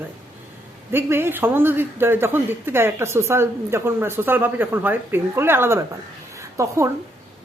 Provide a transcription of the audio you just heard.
দেখবে সম্বন্ধ যখন দেখতে যায় একটা সোশ্যাল, যখন সোশ্যালভাবে যখন হয়, প্রেম করলে আলাদা ব্যাপার, তখন।